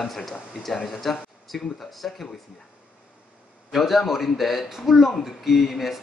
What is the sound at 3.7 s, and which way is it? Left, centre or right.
Speech, centre.